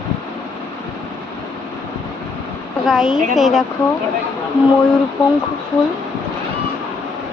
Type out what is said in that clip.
Guys, এই দেখো ময়ূরপঙ্খ ফুল।